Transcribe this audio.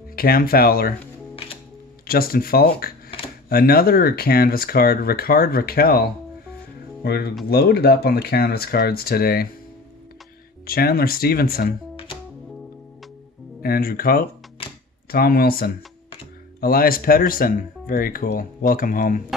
Cam Fowler. Justin Falk. Another canvas card, Rickard Rakell. We're loaded up on the canvas cards today. Chandler Stephenson. Andrew Cope. Tom Wilson. Elias Pettersson. Very cool. Welcome home.